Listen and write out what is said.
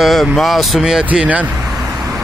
Masumiyetiyle.